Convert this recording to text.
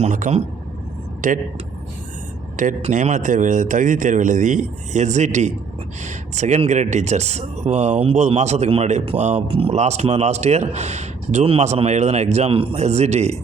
வணக்கம். டெட் நியமன தேர்வு தகுதி தேர்வு எழுதி SGT second grade teachers 9 மாதத்துக்கு முன்னாடி last year June மாதம் நம்ம எழுதின எக்ஸாம் எஸ்ஜிடி.